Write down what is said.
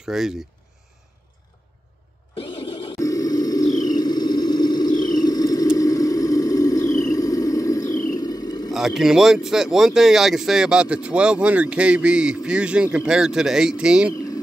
Crazy. One thing I can say about the 1200 kV Fusion compared to the 18.